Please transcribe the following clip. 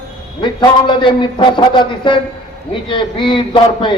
মিথ্যা মামলা দিয়ে মিথ্যা সাজা দিচ্ছেন, নিজে বীর দর্পে।